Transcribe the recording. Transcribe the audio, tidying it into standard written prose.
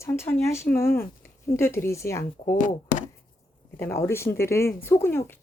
천천히 하시면 힘도 들이지 않고, 그 다음에 어르신들은 소근육.